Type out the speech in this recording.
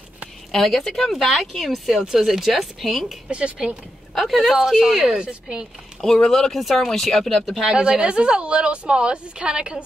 And I guess it comes vacuum sealed. So is it just pink? It's just pink. Okay, that's cute. It's just pink. We were a little concerned when she opened up the package. I was like, this is a little small. This is kind of